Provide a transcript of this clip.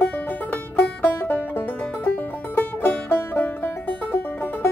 (no speech)